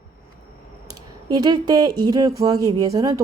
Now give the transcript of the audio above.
1일 때 2를 구하기 위해서는 또